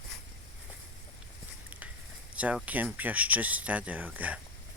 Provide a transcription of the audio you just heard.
Całkiem piaszczysta droga.